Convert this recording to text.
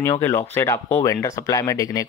के lock set आपको vendor supply में देखने।